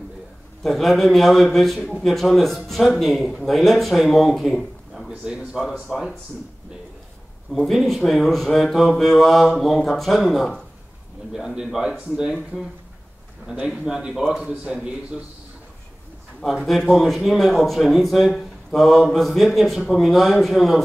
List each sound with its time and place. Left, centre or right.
0.7 s a man's voice: centre
5.0 s speech: centre
5.6 s a man's voice: centre
7.5 s a man's voice: centre
11.3 s a man's voice: centre
12.5 s a man's voice: centre
13.5 s a man's voice: centre
16.3 s a man's voice: centre